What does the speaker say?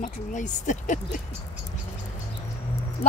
الله يستر.